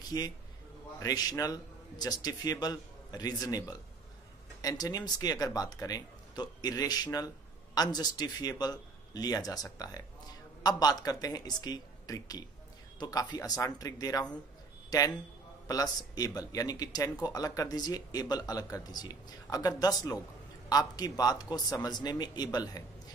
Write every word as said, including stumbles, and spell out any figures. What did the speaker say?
देखिए, rational, justifiable, reasonable. Antonyms की अगर बात करें तो इरेशनल, अनजस्टिफिएबल लिया जा सकता है। अब बात करते हैं इसकी ट्रिक की। तो काफी आसान ट्रिक दे रहा हूं। Ten plus able, यानी कि टेन को अलग कर दीजिए, एबल अलग कर दीजिए। अगर दस लोग आपकी बात को समझने में एबल है।